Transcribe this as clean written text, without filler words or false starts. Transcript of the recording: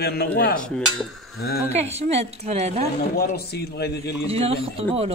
النوار. وكيحشم هاد الطفل هذا. النوار والسيد بغا يدير لي. جينا نخطبوا.